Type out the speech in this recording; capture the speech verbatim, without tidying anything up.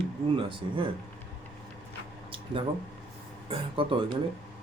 গুণ আছে। হ্যাঁ, দেখো কত এখানে।